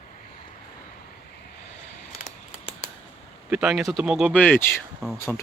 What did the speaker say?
Pytanie, co to mogło być? O, są tu.